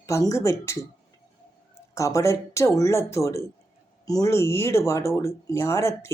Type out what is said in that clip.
பங்கு பெற்று கபடற்ற உள்ளத்தோடு முழு ஈடுபாடோடு ஞானத்தை.